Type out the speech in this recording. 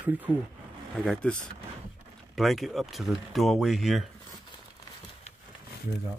Pretty cool. I got this blanket up to the doorway here. There's our